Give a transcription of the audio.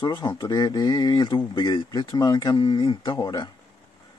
Och sånt. Och det är ju helt obegripligt hur man kan inte ha det.